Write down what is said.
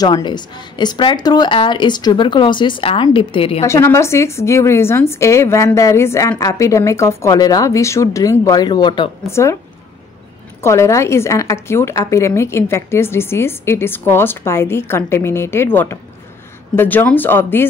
Jaundice. Spread through air is tuberculosis and diphtheria. Question number 6. Give reasons. A. When there is an epidemic of cholera, we should drink boiled water. Answer. Cholera is an acute epidemic infectious disease. It is caused by the contaminated water. The germs of these